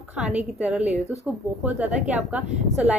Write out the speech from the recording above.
खाने की तरह ले रहे हो, तो उसको बहुत ज़्यादा कि आपका।